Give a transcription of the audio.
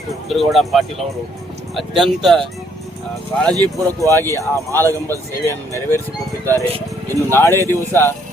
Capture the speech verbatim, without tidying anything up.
ರುದ್ರಗೌಡ ಪಾಟೀಲ್ ಅವರು ಅತ್ಯಂತ ಆ, ಕಾಳಜಿಪೂರ್ವಕವಾಗಿ ಆ ಮಾಲಗಂಬದ ಸೇವೆಯನ್ನು ನೆರವೇರಿಸಿಕೊಟ್ಟಿದ್ದಾರೆ. ಇನ್ನು ನಾಳೆ ದಿವಸ.